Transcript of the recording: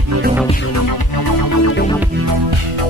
(no speech)